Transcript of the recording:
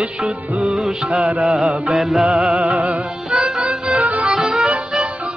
শুধু সারা বেলা।